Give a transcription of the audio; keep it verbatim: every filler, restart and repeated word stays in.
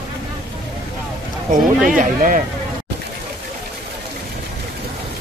โอ้ตัวใหญ่มาก